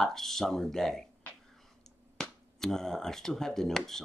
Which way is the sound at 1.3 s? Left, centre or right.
Left.